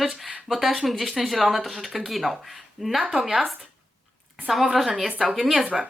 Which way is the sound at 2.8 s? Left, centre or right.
Centre.